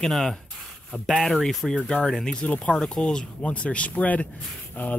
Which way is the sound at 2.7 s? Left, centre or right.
Centre.